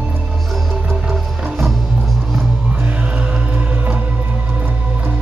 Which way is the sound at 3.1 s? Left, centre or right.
Right.